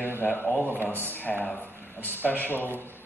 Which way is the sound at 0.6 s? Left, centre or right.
Right.